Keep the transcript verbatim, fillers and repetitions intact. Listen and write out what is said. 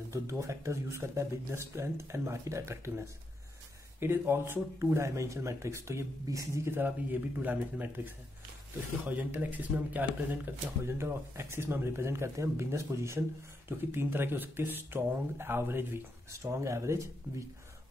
तो दो factors use करता है, business strength and market attractiveness. It is also two dimensional matrix. तो ये बीसीजी की तरह भी ये भी two dimensional matrix है। तो इसके हॉरिजॉन्टल एक्सिस में हम क्या रिप्रेजेंट करते हैं? हॉरिजॉन्टल एक्सिस में हम रिप्रेजेंट करते हैं बिजनेस पोजीशन, जो कि तीन तरह की हो सकती है, strong, average, weak, strong, average, weak.